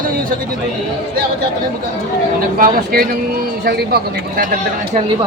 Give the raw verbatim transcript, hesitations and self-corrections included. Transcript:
Ano yung sakit nito? Hindi ako tatanungin magkano. Nagbawas kayo ng isang liba, kung may magdadagdag ng isang liba.